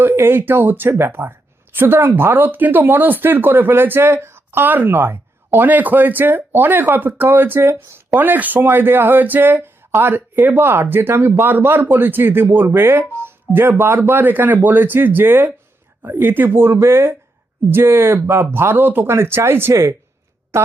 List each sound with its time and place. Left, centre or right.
0.0 s speech: right